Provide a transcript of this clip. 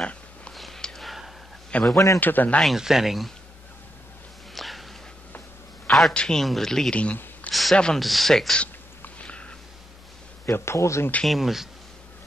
And we went into the ninth inning. Our team was leading 7-6. The opposing team was